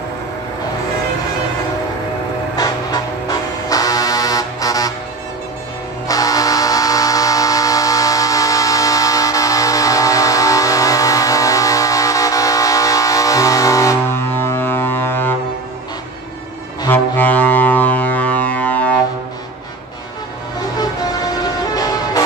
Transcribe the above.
(no speech)